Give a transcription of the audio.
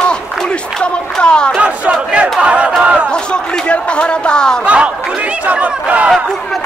Police চমৎকার, দর্শকের পাহারাদার, ধর্ষক লীগের পাহারাদার, পুলিশ চমৎকার। বুক।